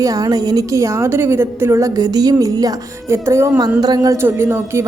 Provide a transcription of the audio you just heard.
ആണ്, എനിക്ക് യാതൊരു വിധത്തിലുള്ള ഗതിയും ഇല്ല. എത്രയോ മന്ത്രങ്ങൾ ചൊല്ലി നോക്കി,